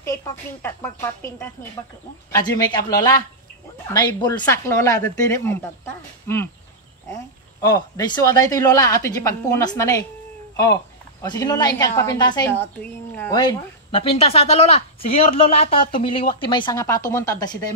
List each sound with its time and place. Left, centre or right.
0.0 s speech: centre
7.6 s speech: centre